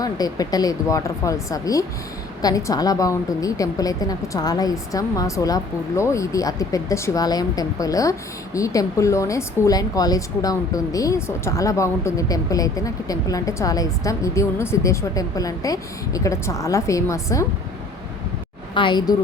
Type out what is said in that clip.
అంటే పెట్టలేదు water falls అవి. కానీ చాలా బాగుంటుంది ఈ టెంపుల్ అయితే, నాకు చాలా ఇష్టం. మా సోలాపూర్లో ఇది అతిపెద్ద శివాలయం టెంపుల్. ఈ టెంపుల్లోనే school and college కూడా ఉంటుంది. సో చాలా బాగుంటుంది టెంపుల్ అయితే. నాకు ఈ టెంపుల్ అంటే చాలా ఇష్టం. ఇది సిద్ధేశ్వర టెంపుల్ అంటే ఇక్కడ చాలా ఫేమస్. 5.